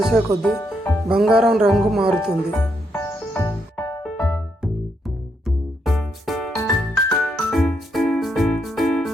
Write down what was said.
కొద్దీ బంగారం రంగు మారుతుంది.